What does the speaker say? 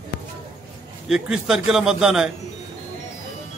21 तारखेला मतदान आहे.